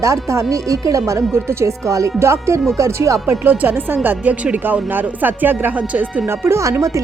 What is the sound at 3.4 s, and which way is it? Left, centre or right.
Speech, right.